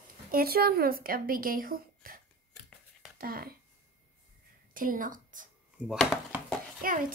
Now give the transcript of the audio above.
Jag tror att man ska bygga ihop det här till något. Va? Jag vet.